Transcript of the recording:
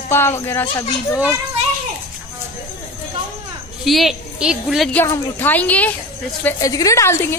पापा वगैरह सभी लोग। ये एक गुलरिया हम उठाएंगे, इस पे अजगरे डाल देंगे।